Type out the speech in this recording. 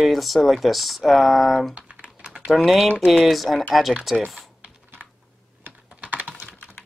Let's say like this. Their name is an adjective.